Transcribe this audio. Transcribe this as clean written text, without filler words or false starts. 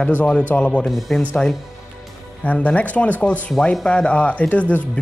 That is all it's all about in the pin style. And the next one is called SwipePad. It is this